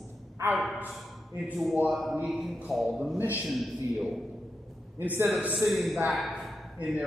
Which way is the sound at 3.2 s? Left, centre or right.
Right.